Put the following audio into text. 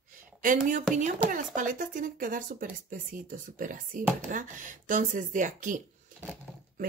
En mi opinión, para las paletas tiene que quedar súper espesito, súper así, ¿verdad? Entonces, de aquí me